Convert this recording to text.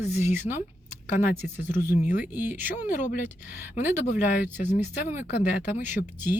Звісно, канадці це зрозуміли. І що вони роблять? Вони домовляються з місцевими кадетами, щоб ті